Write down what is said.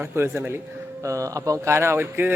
Personally. അപ്പോൾ കാരണം അവർക്ക്